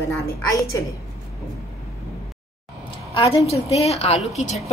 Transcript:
बनाने। आइए चलें, आज हम चलते हैं आलू की झटपट।